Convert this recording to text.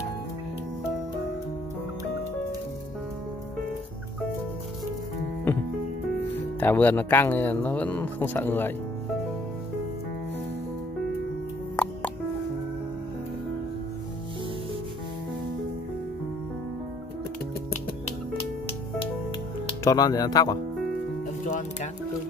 Thả vườn nó căng thì nó vẫn không sợ người. Cho nó ăn để ăn thóc à? Em cho ăn cá.